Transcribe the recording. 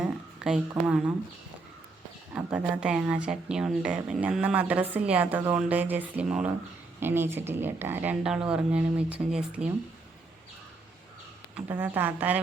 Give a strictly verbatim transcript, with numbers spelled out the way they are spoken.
കഴിക്കും വേണം. അപ്പോൾ അതാ തേങ്ങാ ചട്നിയുണ്ട്. പിന്നെ ഇന്ന് മദ്രസ ഇല്ലാത്തത് കൊണ്ട് ജസ്ലി മോള് എണീച്ചിട്ടില്ല കേട്ടോ. രണ്ടാളും ഉറങ്ങുകയാണ്, മിച്ചും ജസ്ലിയും. അപ്പോൾ അതാ താത്താരെ.